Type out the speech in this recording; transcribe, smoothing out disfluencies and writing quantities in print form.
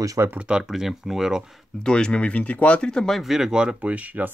Vai portar, por exemplo, no Euro 2024 e também ver agora, pois já.